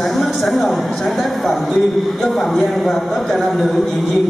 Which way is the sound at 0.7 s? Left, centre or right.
Centre.